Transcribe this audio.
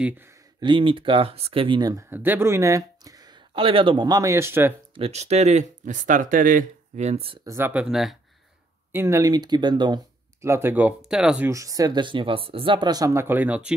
Limitka z Kevinem De Bruyne. Ale wiadomo, mamy jeszcze 4 startery, więc zapewne inne limitki będą. Dlatego teraz już serdecznie Was zapraszam na kolejny odcinek.